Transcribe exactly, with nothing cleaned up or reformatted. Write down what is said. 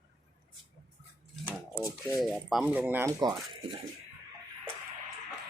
อ่าโอเคเอาปั๊มลงน้ำก่อน